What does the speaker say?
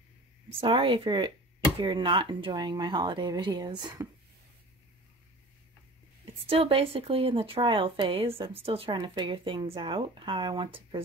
I'm sorry if you're not enjoying my holiday videos. It's still basically in the trial phase. I'm still trying to figure things out, how I want to present.